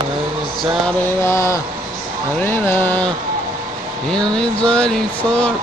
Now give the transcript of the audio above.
Waiting for.